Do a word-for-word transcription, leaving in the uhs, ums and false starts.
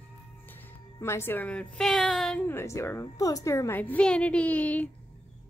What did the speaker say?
My Sailor Moon fan, my Sailor Moon poster, my vanity.